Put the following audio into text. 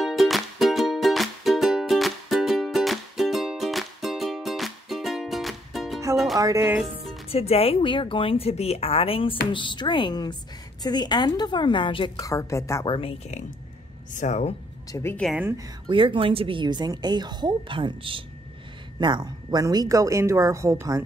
Hello artists. Today we are going to be adding some strings to the end of our magic carpet that we're making. So to begin, we are going to be using a hole punch. Now, when we go into our hole punch,